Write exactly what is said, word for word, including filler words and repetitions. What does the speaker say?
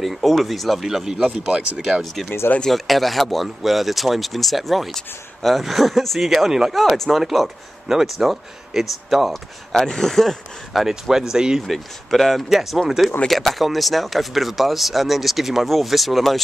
All of these lovely, lovely, lovely bikes that the garages give me is I don't think I've ever had one where the time's been set right. Um, so you get on, you're like, oh, it's nine o'clock. No, it's not. It's dark. And, and it's Wednesday evening. But um, yeah, so what I'm gonna do, I'm gonna get back on this now, go for a bit of a buzz, and then just give you my raw visceral emotions.